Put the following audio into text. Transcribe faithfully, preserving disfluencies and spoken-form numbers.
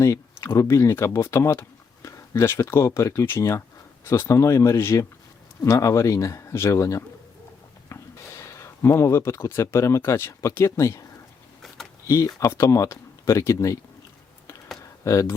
Рубільник або автомат для швидкого переключення з основної мережі на аварійне живлення. В моєму випадку це перемикач пакетний і автомат перекидний.